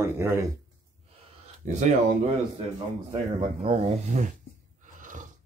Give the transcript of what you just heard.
You see, all I'm doing is standing on the stairs like normal.